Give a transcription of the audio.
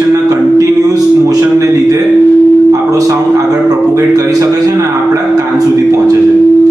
Continuous મોશનને લીધે આપણો sound આગળ પ્રોપોગેટ કરી શકે છે અને આપણા કાન સુધી પહોંચે છે.